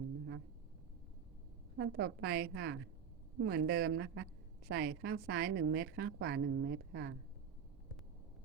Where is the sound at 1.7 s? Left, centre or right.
Right.